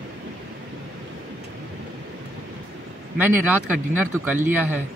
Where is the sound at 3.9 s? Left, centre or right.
Right.